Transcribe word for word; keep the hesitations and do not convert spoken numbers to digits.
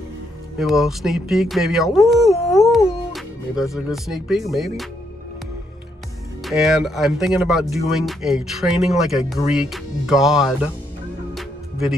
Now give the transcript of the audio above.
Maybe a little sneak peek, maybe a woo, woo. Maybe that's a good sneak peek, maybe. And I'm thinking about doing a training like a Greek god video.